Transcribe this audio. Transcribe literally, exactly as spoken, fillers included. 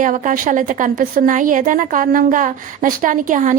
అవకాశాలు అయితే కనిపిస్తున్నాయి. ఏదైనా కారణంగా నష్టానికి హాని.